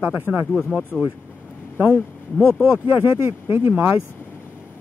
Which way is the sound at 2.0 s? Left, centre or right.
Left.